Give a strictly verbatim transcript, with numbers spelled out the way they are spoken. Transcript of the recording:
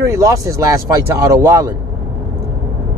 Fury lost his last fight to Otto Wallin.